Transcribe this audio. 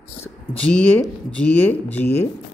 GA, GA, GA.